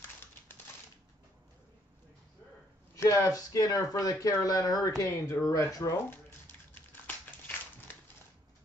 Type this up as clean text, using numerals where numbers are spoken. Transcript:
Jeff Skinner for the Carolina Hurricanes, retro.